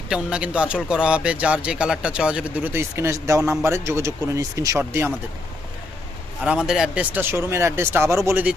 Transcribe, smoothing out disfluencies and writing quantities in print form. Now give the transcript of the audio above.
একটা ওড়না কিন্তু আঁচল করা হবে। যার যে কালারটা চাওয়া যাবে দ্রুত স্ক্রিনে দেওয়া নাম্বারে যোগাযোগ করুন স্ক্রিনশট দিয়ে আমাদের। আর আমাদের অ্যাড্রেসটা, শোরুমের অ্যাড্রেসটা আবারও বলে দিচ্ছি।